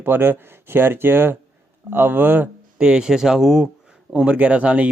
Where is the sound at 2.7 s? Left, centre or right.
Centre.